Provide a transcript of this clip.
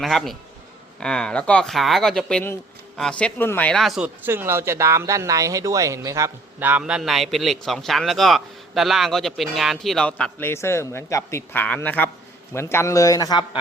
นะครับนี่ แล้วก็ขาก็จะเป็นเซตรุ่นใหม่ล่าสุด ซึ่งเราจะดามด้านในให้ด้วยเห็นไหมครับ ดามด้านในเป็นเหล็ก 2 ชั้น แล้วก็ด้านล่างก็จะเป็นงานที่เราตัดเลเซอร์เหมือนกับติดผานนะครับ เหมือนกันเลยนะครับ